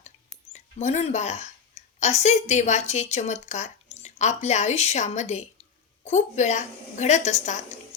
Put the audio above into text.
म्हणून बाळा, असेच देवाचे चमत्कार आपल्या आयुष्यामध्ये खूप वेळा घडत असतात.